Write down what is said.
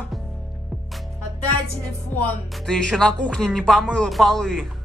Отдай телефон. Ты еще на кухне не помыла полы.